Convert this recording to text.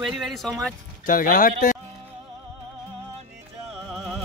Very very so much. चल हटते।